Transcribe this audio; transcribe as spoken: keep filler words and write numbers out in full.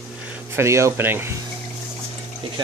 for the opening. Because